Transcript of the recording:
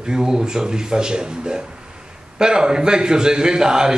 Più soddisfacente. Però il vecchio segretario.